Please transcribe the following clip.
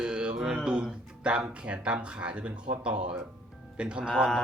มันดูตามแขนตามขาจะเป็นข้อต่อแบบเป็นท่อนๆ